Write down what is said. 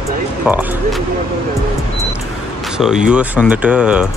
So US வந்துட்டு.